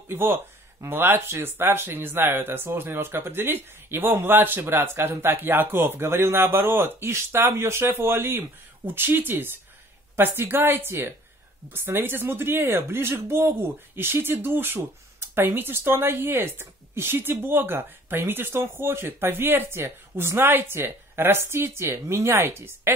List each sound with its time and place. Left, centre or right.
0.1 s speech: right